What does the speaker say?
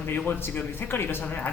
근데 이거 지금 색깔이 이렇잖아요. 안.